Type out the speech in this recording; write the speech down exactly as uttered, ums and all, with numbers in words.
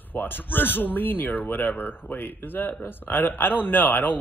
Watch WrestleMania or whatever. Wait, is that wrestling? I don't, I don't know. I don't.